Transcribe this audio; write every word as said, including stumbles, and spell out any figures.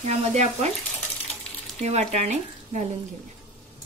यामध्ये आपण हे वाटाणे घालून घेऊया.